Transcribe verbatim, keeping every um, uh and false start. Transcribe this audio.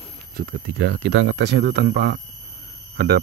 Shoot ketiga, kita ngetesnya itu tanpa ada.